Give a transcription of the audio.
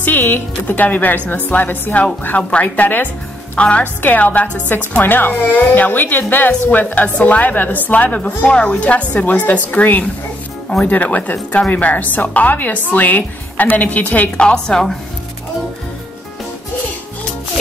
See that the gummy bears in the saliva, see how bright that is? On our scale, that's a 6.0. Now we did this with a saliva. The saliva before we tested was this green, and we did it with the gummy bears. So obviously, and then if you take also,